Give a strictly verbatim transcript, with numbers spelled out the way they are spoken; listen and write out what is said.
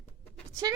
İçeri.